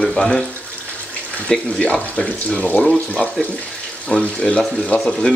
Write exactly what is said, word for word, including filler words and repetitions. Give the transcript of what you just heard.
Wanne, decken sie ab, da gibt es so ein Rollo zum Abdecken und äh, lassen das Wasser drin.